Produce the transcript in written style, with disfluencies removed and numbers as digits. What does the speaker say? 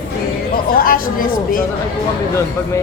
Oo, Ashley's Bin. Sasakay po kami doon pag may